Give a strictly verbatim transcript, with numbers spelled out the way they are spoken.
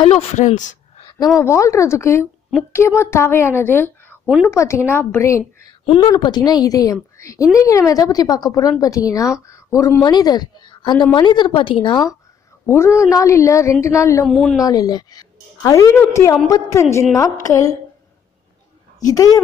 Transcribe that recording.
Hello friends, நம்ம வாழ்கிறதுக்கு முக்கியமாக தேவையானது ஒன்று பார்த்தீங்கன்னா பிரெயின், இன்னொன்று பார்த்தீங்கன்னா இதயம். இன்றைக்கி நம்ம எதை பற்றி பார்க்க போகிறோம்னு பார்த்தீங்கன்னா ஒரு மனிதர். அந்த மனிதர் பார்த்தீங்கன்னா ஒரு நாள் இல்லை, ரெண்டு நாள் இல்லை, மூணு நாள் இல்லை, ஐநூற்றி ஐம்பத்தஞ்சு நாட்கள் இதய.